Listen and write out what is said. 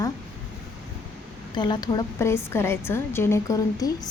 त्याला थोडं प्रेस करायचं जेणेकरून ती.